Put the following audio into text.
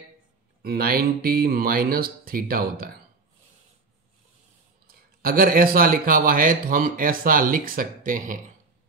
90 minus theta होता है। अगर ऐसा लिखा हुआ है तो हम ऐसा लिख सकते हैं।